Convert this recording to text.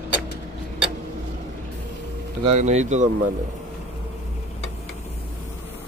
Necesito dos manos.